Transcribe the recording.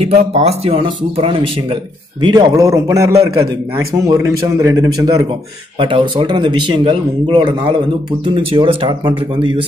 கண்டிப்பாக பாசிட்டிவான சூப்பரான விஷயங்கள். வீடியோ அவ்வளோ ரொம்ப நேரம்லாம் இருக்காது, மேக்ஸிமம் 1 நிமிஷம் வந்து 2 நிமிஷம் தான் இருக்கும். பட் அவர் சொல்கிற அந்த விஷயங்கள் உங்களோட நாளை வந்து புத்துணர்ச்சியோட ஸ்டார்ட் பண்ணுறதுக்கு வந்து யூஸ்.